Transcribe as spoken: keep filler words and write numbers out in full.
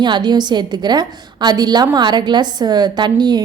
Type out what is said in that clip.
அதையும் சேர்த்துக்கிறேன். அது இல்லாமல் அரை கிளாஸ் தண்ணி.